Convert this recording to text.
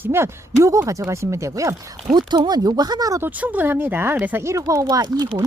요거 가져가시면 되고요. 보통은 요거 하나로도 충분합니다. 그래서 1호와 2호는